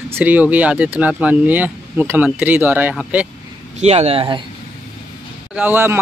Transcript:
श्री योगी आदित्यनाथ माननीय मुख्यमंत्री द्वारा यहाँ पे किया गया है। लगा हुआ।